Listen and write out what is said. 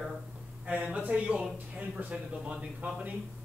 And let's say you own 10% of the London company.